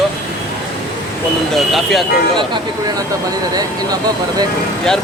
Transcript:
ಒಂದೊಂದು ಕಾಫಿ ಹಾಕೊಂಡು ಕಾಫಿ ಕುಡಿಯೋಣ ಅಂತ ಬಂದಿದ್ದಾರೆ. ಇನ್ನೊಬ್ಬ ಬರಬೇಕು. ಯಾರು?